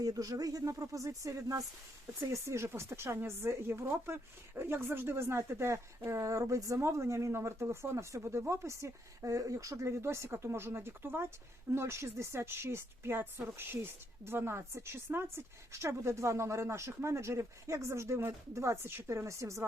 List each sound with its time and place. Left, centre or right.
0.0 s speech: right